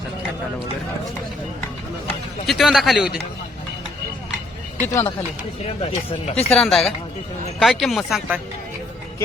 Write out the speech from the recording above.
ठेप्याला वगैरे. किती वंदा खाली होते? किती वंदा खाली? तिसऱ्यांदा आहे का? काय किंमत सांगताय?